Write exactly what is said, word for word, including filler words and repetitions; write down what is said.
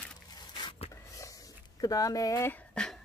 그 다음에.